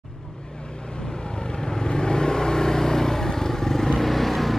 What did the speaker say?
(no speech)